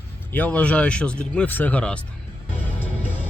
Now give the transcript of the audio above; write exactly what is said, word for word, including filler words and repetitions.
Я вважаю, що з людьми все гаразд.